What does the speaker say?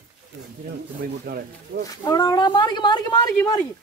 അവിടെ അവിടെ മാറി മാറി മാറി മാറി.